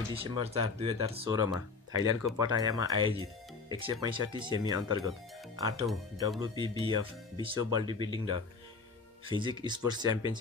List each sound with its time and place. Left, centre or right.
0.1 s speech: centre
3.2 s music: centre
3.8 s speech: centre